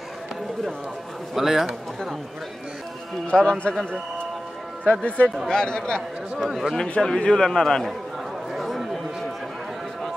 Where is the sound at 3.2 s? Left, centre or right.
Left.